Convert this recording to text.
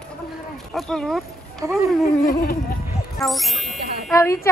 Apa lu? Apa lu? Alica.